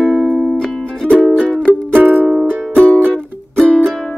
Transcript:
(no speech)